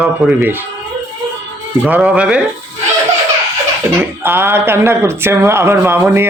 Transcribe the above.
পরিবেশ ঘরোয়াভাবে। কান্না করছে আমার মামনি।